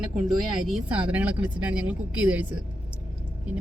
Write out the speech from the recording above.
കൊണ്ടുപോയി അരിയും സാധനങ്ങളൊക്കെ വെച്ചിട്ടാണ് ഞങ്ങൾ കുക്ക് ചെയ്ത് കഴിച്ചത്. പിന്നെ.